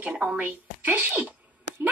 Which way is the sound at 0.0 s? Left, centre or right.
Right.